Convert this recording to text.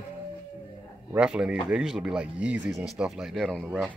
Raffling these, they usually be like Yeezys and stuff like that on the raffle.